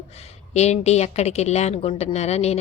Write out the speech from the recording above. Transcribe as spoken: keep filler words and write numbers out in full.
ఏంటి ఎక్కడికి వెళ్ళా అనుకుంటున్నారా? నేను.